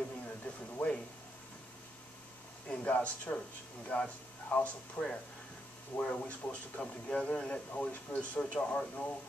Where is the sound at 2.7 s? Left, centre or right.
Left.